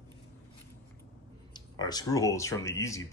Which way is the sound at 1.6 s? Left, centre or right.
Centre.